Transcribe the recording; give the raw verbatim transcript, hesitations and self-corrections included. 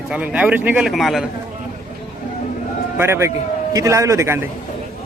चालेल. ॲव्हरेज निघालं का मालाला बऱ्यापैकी? किती लागले होते कांदे?